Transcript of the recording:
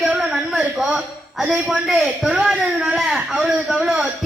எவ்வளவு நன்மை இருக்கோ அதே போன்று தொழுவாததுனால அவ்வளவுக்கு அவ்வளோ.